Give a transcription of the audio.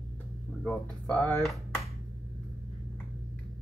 We go up to 5.